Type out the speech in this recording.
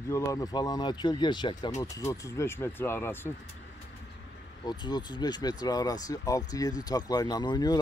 Videolarını falan atıyor. Gerçekten 30-35 metre arası. 30-35 metre arası 6-7 taklayla oynuyor.